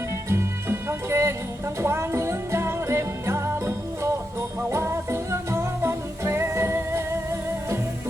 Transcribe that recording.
ทั้งเก่งทั้งกวางเยื้องยางเร่มยาลุกโลดโดดภาวะเสือมาวันเกร